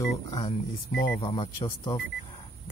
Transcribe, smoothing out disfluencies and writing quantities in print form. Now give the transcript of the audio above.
And it's more of amateur stuff.